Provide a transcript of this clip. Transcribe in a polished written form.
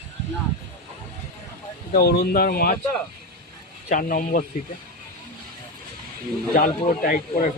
এটা অরুণদার মাছ, 4 নম্বর সিটে। জাল পুরো টাইট করে।